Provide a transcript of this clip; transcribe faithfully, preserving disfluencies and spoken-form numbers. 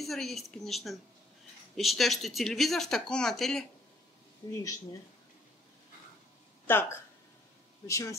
Телевизор есть, конечно. Я считаю, что телевизор в таком отеле лишнее. Так, в общем,